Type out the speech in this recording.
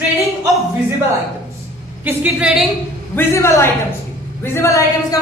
Trading of visible items. किसकी trading? Visible items की। Visible items का।